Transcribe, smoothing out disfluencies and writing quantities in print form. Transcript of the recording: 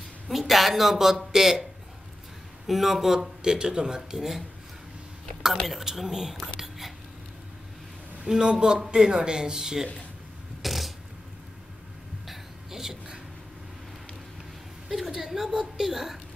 見た？登って。登って、ちょっと待ってね。カメラがちょっと見えへんかったね。登っての練習。よいしょ。藤子ちゃん、登っては。